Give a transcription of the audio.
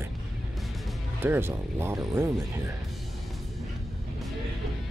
There's a lot of room in here.